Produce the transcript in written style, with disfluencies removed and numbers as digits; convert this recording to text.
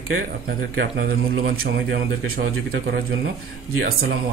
আপনাদেরকে আপনাদের মূল্যবান সময় দিয়ে আমাদেরকে সহযোগিতা করার জন্য। জি, আসসালামু।